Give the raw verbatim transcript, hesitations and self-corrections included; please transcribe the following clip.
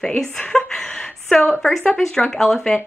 Face. So first up is Drunk Elephant.